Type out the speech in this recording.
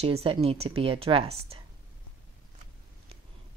That need to be addressed.